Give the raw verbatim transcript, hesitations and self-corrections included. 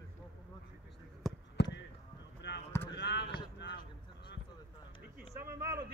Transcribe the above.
Bravo, bravo, bravo. Miki, samo malo.